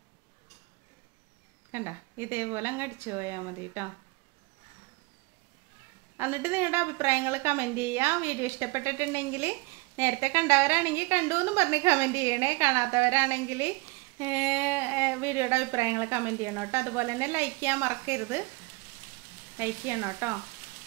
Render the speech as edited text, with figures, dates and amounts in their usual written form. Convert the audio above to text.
കണ്ട, ഇതേപോലെ അങ്ങ് അടിച്ചു പോയാൽ മതി കേട്ടോ. എന്നിട്ട് നിങ്ങളുടെ അഭിപ്രായങ്ങൾ കമൻറ്റ് ചെയ്യുക. വീഡിയോ ഇഷ്ടപ്പെട്ടിട്ടുണ്ടെങ്കിൽ നേരത്തെ കണ്ടവരാണെങ്കിൽ കണ്ടു എന്ന് പറഞ്ഞ് കമൻറ്റ് ചെയ്യണേ. കാണാത്തവരാണെങ്കിൽ വീഡിയോയുടെ അഭിപ്രായങ്ങൾ കമൻറ്റ് ചെയ്യണം കേട്ടോ. അതുപോലെ തന്നെ ലൈക്ക് ചെയ്യാൻ മറക്കരുത്, ലൈക്ക് ചെയ്യണം കേട്ടോ.